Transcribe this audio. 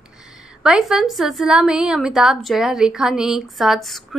वहीं फिल्म सिलसिला में अमिताभ, जया, रेखा ने एक साथ स्क्रीन